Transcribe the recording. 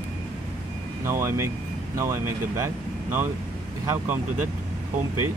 Now I make the back. Now we have come to that home page.